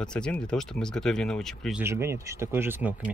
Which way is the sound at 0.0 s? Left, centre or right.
Centre.